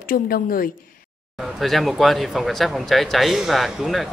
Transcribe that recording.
Trung đông người. Thời gian vừa qua thì Phòng Cảnh sát phòng cháy cháy và cứu nạn.